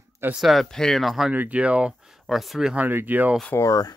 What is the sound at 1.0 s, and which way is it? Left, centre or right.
Speech, centre.